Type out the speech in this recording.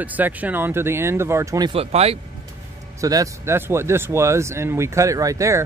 Section onto the end of our 20-foot pipe. So that's what this was, and we cut it right there.